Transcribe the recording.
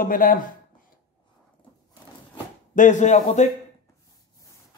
Bên em TC Acoustic.